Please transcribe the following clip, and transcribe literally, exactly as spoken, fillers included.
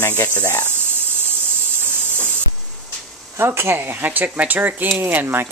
I get to that. Okay, I took my turkey and my